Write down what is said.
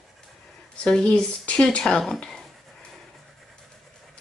So he's two-toned.